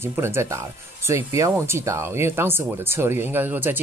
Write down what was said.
经不能再打了，所以不要忘记打哦。因为当时我的策略应该是说在。